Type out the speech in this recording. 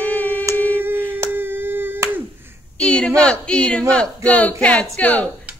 Eat 'em up, eat 'em up, go Cats, go!